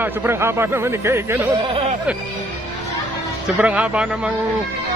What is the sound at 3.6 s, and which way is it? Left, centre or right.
Speech, centre.